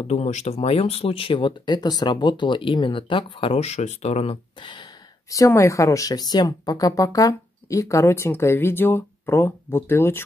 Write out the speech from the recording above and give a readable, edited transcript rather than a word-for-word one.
Думаю, что в моем случае вот это сработало именно так, в хорошую сторону. Все, мои хорошие, всем пока-пока. И коротенькое видео про бутылочку.